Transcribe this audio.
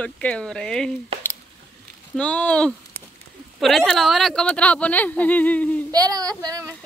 Lo quebré. No. Ponete la hora, ¿cómo te vas a poner? Espérame, espérame.